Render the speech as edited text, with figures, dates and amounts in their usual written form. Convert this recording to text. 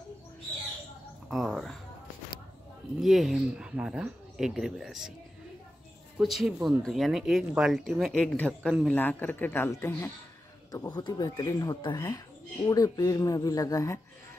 और ये है हमारा एग्रीबायोसिस। कुछ ही बूंद, यानी एक बाल्टी में एक ढक्कन मिला करके डालते हैं तो बहुत ही बेहतरीन होता है। पूरे पेड़ में अभी लगा है।